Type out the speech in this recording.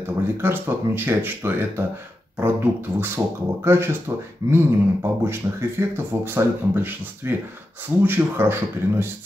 Этого лекарства, отмечает, что это продукт высокого качества, минимум побочных эффектов, в абсолютном большинстве случаев хорошо переносится.